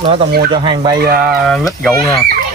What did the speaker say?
Nữa tao mua cho hai bay lít rượu nha.